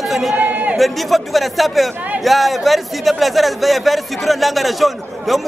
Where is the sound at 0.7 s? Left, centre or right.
Centre.